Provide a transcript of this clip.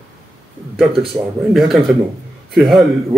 دارت ديك 47 بها كنخدموا فيها.